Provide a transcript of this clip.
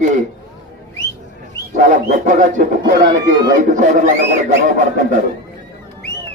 చాలా గొప్పగా చెప్పుకోవడానికి రైతు సోదరులందరూ కూడా గర్వపడుతుంటారు.